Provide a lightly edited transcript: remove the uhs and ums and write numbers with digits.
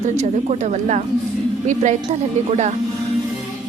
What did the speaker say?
చదువుకోవటం వల్ల మీ ప్రయత్నాలన్నీ కూడా.